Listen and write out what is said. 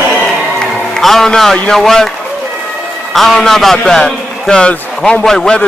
I don't know. You know what? I don't know about that, because homeboy weathered.